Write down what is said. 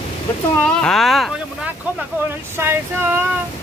Hả?